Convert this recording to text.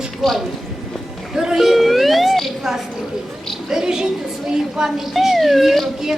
Школі. Дорогі одинадцятикласники, бережіть у своїй пам'яті шкільні роки.